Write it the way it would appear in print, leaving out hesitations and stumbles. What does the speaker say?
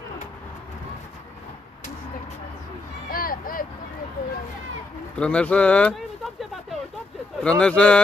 Trenerze! Trenerze!